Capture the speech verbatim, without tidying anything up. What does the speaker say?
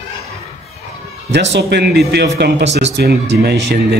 Just open the pair of compasses to any dimension, then.